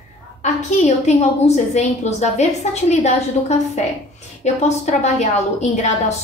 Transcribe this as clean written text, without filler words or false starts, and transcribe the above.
Aqui eu tenho alguns exemplos da versatilidade do café. Eu posso trabalhá-lo em gradações.